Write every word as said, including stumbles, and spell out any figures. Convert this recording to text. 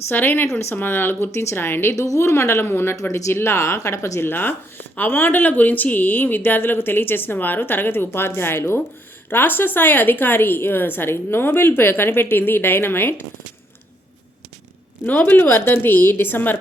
సరైనటువంటి సమాధానాలు గుర్తించి రాయండి. దువ్వూరు మండలం ఉన్నటువంటి జిల్లా కడప జిల్లా. అవార్డుల గురించి విద్యార్థులకు తెలియజేసిన వారు తరగతి ఉపాధ్యాయులు. రాష్ట్ర స్థాయి అధికారి సారీ నోబెల్ కనిపెట్టింది డైనమైట్. నోబెల్ వర్ధంతి డిసెంబర్.